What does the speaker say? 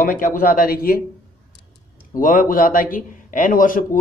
में क्या पूछा जाता है, देखिए वह में पूछा जाता है कि एन वर्ष